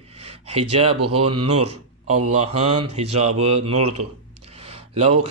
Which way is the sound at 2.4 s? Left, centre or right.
Centre.